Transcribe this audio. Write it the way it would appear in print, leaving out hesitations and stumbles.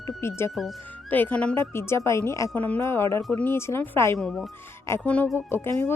একটু পিৎজা খাবো। তো এখানে আমরা পিৎজা পাইনি, এখন আমরা অর্ডার করে নিয়েছিলাম ফ্রাই মোমো। এখন ওকে আমি।